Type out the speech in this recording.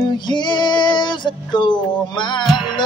Years ago, my